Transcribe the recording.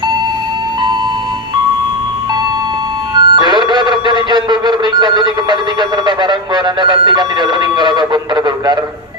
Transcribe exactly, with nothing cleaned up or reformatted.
Jalur dua tersedia di Bogor, periksa teliti kembali tiga serta barang bawaan Anda, pastikan tidak tertinggal ataupun tertukar.